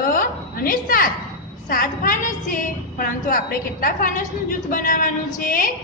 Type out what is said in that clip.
અને 7. 7 ફાનસ છે, પરંતુ આપણે કેટલા ફાનસનું જૂથ બનાવવાનું છે?